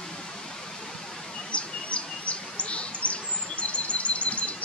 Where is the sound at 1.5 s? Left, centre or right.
Left.